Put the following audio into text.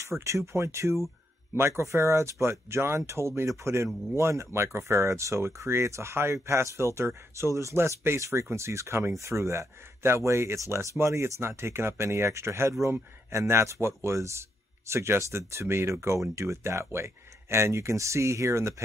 For 2.2 microfarads, but John told me to put in 1 microfarad, so it creates a high pass filter, so there's less bass frequencies coming through that. That way it's less money, it's not taking up any extra headroom, and that's what was suggested to me to go and do it that way. And you can see here in the